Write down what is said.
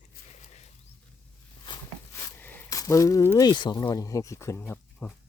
เบ้ยสองนอนนี่ยังสิขึ้นครับ